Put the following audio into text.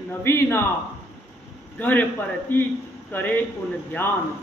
નવીના, ઘર પરતીત કરે ઉન ધ્યાન.